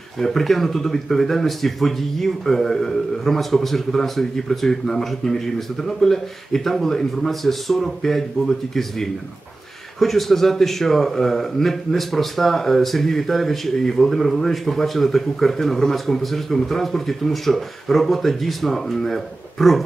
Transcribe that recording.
Притягнуто до відповідальності водіїв громадського пасажирського транспорту, які працюють на маршрутній мережі міста Тернополя, і там була інформація, 45 було тільки звільнено. Хочу сказати, що неспроста Сергій Віталійович і Володимир Володимирович побачили таку картину в громадському пасажирському транспорті, тому що робота дійсно проводиться.